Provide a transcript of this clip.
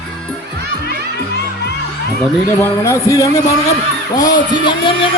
ตอนนี้ได้บอลมาแล้วสีเหลืองได้บอลนะครับว้าวสีเหลืองเหลืองเหลือง